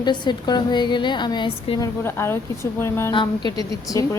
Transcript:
এটা সেট করা হয়ে গেলে আমি আইসক্রিমের উপরে আরও কিছু পরিমাণ আম কেটে দিচ্ছি।